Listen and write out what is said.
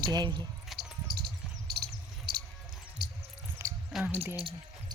આવી, આ સુધી આવી.